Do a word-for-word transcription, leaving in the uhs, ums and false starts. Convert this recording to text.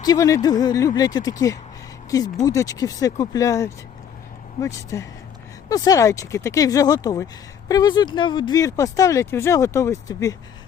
Які вони ду- люблять отакі якісь будочки, все купляють. Бачите? Ну, сарайчики, такий вже готовий. Привезуть на двір, поставлять, і вже готовий собі.